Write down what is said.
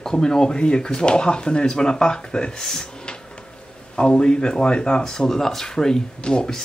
Coming over here, because what will happen is when I back this, I'll leave it like that so that that's free, it won't be.